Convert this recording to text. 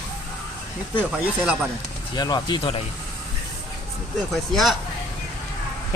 มิเตอร์ข่อยอยู่ไสล่ะบัดนี้ เสียรอบที่เท่าใด มิเตอร์ข่อยเสีย